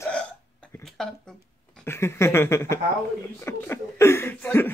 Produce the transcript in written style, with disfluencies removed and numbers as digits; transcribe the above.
How are you so still? It's like.